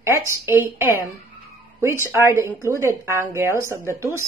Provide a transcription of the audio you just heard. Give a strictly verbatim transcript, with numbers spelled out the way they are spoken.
H A M, which are the included angles of the two